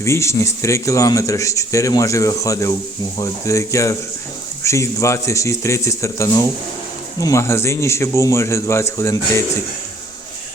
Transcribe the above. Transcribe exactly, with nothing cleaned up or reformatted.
Вічність три кілометри, чотири може виходив. От, як я в шість двадцять, шість тридцять стартанув. Ну, в магазині ще був, може, двадцять хвилин тридцять.